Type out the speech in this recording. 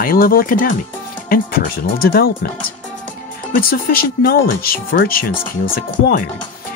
High-level academic and personal development. With sufficient knowledge, virtue, and skills acquired,